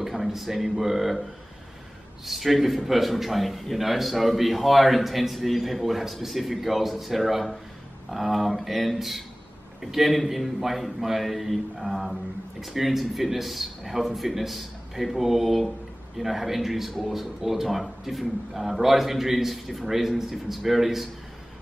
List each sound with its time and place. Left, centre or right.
0.0 s speech: centre
2.2 s a man's voice: centre